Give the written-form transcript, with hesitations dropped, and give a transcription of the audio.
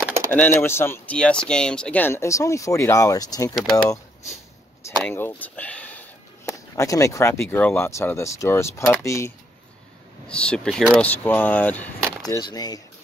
And then there was some DS games. Again, it's only $40. Tinkerbell, Tangled. I can make crappy girl lots out of this. Dora's Puppy, Superhero Squad, Disney.